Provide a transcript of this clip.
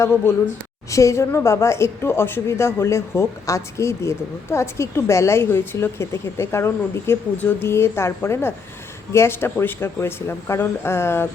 বলুন? সেই জন্য বাবা একটু অসুবিধা হলে হোক, আজকেই দিয়ে দেবো। তো আজকে একটু বেলাই হয়েছিল খেতে খেতে, কারণ ওদিকে পুজো দিয়ে তারপরে না গ্যাসটা পরিষ্কার করেছিলাম, কারণ।